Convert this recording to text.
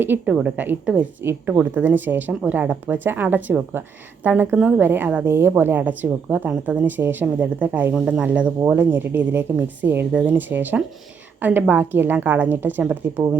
ഇട്ട് കൊടുക്കുക. ഇട്ട് കൊടുത്തതിന് ശേഷം ഒരു അടപ്പ് വെച്ച് അടച്ച് വെക്കുക. തണുക്കുന്നത് വരെ അത് അതേപോലെ അടച്ച് വെക്കുക. തണുത്തതിന് ശേഷം ഇതെടുത്ത് കൈകൊണ്ട് നല്ലതുപോലെ ഞെരടി ഇതിലേക്ക് മിക്സ് ചെയ്തതിന് ശേഷം അതിന്റെ ബാക്കിയെല്ലാം കളഞ്ഞിട്ട് ചെമ്പരത്തി പൂവിന്റെ.